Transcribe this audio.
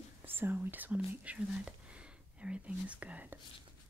So we just want to make sure that everything is good.